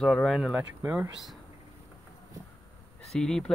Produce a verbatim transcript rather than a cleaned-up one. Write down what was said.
All around, electric mirrors, C D player.